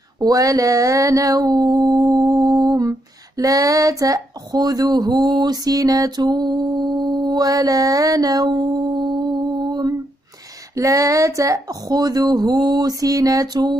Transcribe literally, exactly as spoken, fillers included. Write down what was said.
ولا نوم. لا تأخذه سنة ولا نوم. لا تأخذه سنة.